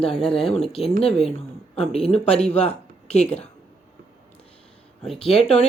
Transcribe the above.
அழற, உனக்கு என்ன வேணும் அப்படின்னு பரிவா கேட்குறான். அப்படி கேட்டோடனே.